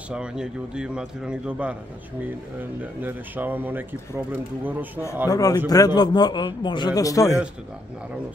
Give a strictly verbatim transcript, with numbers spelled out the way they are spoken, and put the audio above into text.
Spasavanje ljudi i materijalnih dobara. Znači, mi ne, ne rešavamo neki problem dugoročno, ali Dobro, ali predlog da, mo, može da stoji. Jeste, da, naravno.